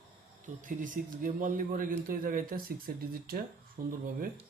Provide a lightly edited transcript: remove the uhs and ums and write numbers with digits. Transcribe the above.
তো 3 6 গেম মারলে পরে কিন্তু এই জায়গাতে সিক্সের ডিজিটটা সুন্দরভাবে।